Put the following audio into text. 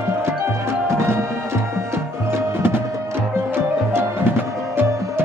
(no speech)